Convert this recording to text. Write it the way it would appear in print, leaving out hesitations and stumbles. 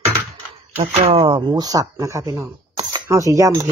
แล้วก็หมูสับนะคะพี่น้อง เฮาสิยำเห็ด